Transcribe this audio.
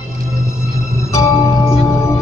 (no speech)